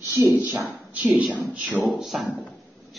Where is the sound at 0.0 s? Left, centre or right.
Right.